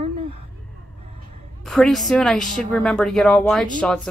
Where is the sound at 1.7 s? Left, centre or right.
Centre.